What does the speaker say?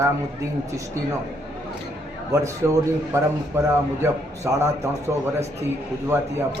નિઝામુદ્દીન ચિશ્તીનો વર્ષોની પરંપરા મુજબ 350 વર્ષથી ઉજવાતી આ.